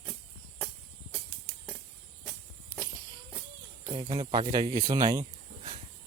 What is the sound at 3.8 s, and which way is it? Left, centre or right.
Speech, centre.